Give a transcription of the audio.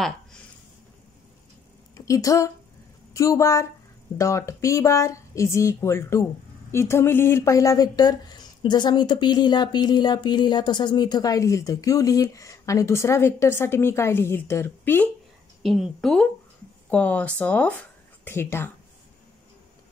इथं Q bar dot P bar is equal to, इथं मी लिहिल पहिला व्हेक्टर, जसा मी इथं पी लिहिला, पी लिहिला, पी लिहिला, तसाच मी इथं काय लिहिल तर क्यू लिहिल आणि दुसऱ्या व्हेक्टरसाठी मी काय लिहिल तर P into cos of theta.